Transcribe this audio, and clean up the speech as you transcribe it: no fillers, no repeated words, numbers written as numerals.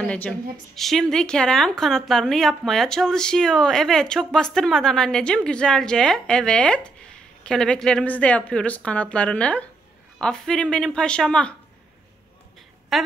Anneciğim. Şimdi Kerem kanatlarını yapmaya çalışıyor. Evet, çok bastırmadan anneciğim, güzelce. Evet. Kelebeklerimizi de yapıyoruz kanatlarını. Aferin benim paşama.